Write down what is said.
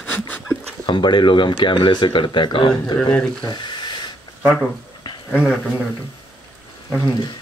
हम बड़े लोग, हम कैमरे से करते हैं काम। काटो, अंदर काटो, अंदर काटो।